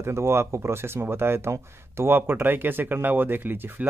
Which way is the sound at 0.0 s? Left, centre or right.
Right.